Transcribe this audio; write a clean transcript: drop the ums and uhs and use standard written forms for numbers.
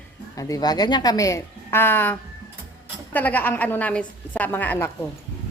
Ah, di ba? Ganyan kami. Ah, talaga ang ano namin sa mga anak ko.